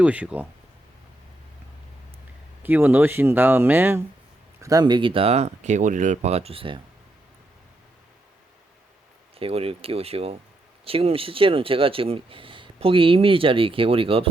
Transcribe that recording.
끼우시고, 끼워 넣으신 다음에 그 다음 여기다 개고리를 박아주세요. 개고리를 끼우시고, 지금 실제로는 제가 지금 폭이 2mm 짜리 개고리가.